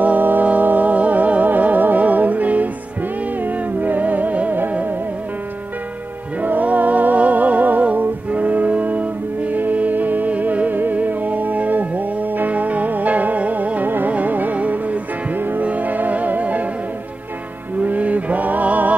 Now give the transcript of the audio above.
Holy Spirit, flow through me. Oh, Holy Spirit, revive.